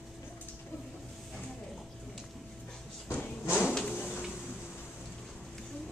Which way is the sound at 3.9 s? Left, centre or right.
Left.